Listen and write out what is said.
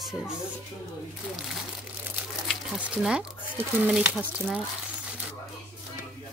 Castanets, little mini castanets.